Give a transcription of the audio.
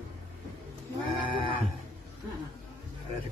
Nga.